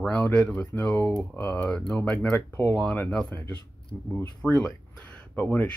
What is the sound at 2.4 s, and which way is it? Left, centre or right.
Speech, left.